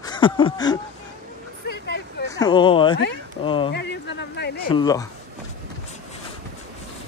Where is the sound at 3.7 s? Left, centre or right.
Left.